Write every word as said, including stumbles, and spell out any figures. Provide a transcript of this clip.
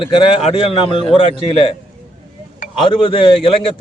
இருக்கிற அடியண்ணாமல் ஊராட்சியில் அறுபது இலங்கை.